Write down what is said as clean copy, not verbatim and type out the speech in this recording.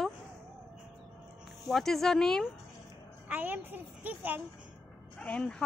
What is your name? I am Srishti Singh. And how